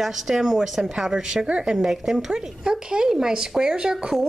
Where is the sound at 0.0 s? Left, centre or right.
Centre.